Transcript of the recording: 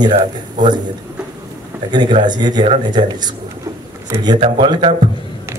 Ake bosinyete, lakini class 8 ero nechende chisukuru. Ase erieta Polycarp.